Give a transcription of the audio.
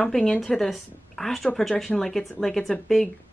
Jumping into this astral projection like it's a big